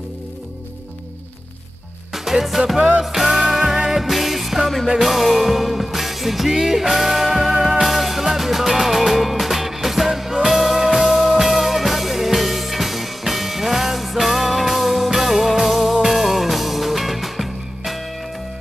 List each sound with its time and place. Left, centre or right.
2.1 s music: centre